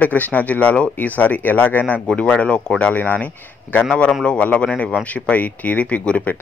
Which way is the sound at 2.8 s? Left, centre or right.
Left.